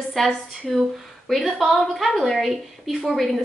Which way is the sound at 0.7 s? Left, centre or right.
Centre.